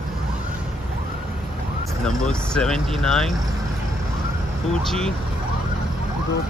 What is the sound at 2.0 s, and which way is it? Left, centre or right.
Speech, centre.